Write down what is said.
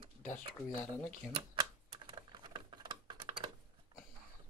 Just screw that on again.